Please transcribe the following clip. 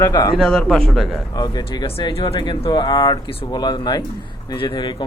টাকা। 3500 টাকা। ওকে, ঠিক আছে। এই জোড়াটা কিন্তু আর কিছু বলার নাই, নিজে থেকে।